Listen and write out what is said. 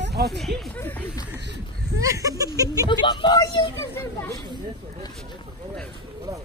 What more you deserve that?